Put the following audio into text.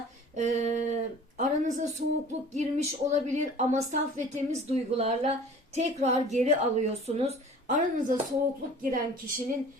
Aranıza soğukluk girmiş olabilir ama saf ve temiz duygularla tekrar geri alıyorsunuz. Aranıza soğukluk giren kişinin